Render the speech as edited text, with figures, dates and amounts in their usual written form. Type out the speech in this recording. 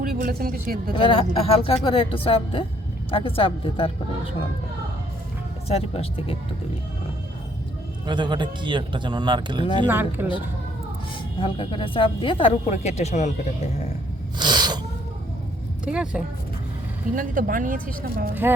গুঁড়ি বলেছে আমাকে সেদ্ধ এবার চালের গুঁড়ি। হালকা করে একটু চাপ দে, আগে চাপ দে, তারপরে সমান করে দে। চারিপাশ থেকে একটু দিবি। ওই দেখো, এটা কি একটা যেন নারকেলের কি। নারকেলের। হালকা করে চাপ দিয়ে তার উপরে কেটে সমান করে দে। হ্যাঁ। ঠিক আছে। বিনাদি তো বানিয়েছিস না বাবা? হ্যাঁ।